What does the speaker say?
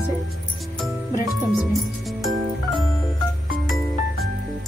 से bread crumbs में।